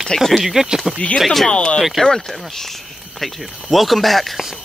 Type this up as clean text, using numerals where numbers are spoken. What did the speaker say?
Take two. You get them all up. Everyone, shh, take two. Welcome back.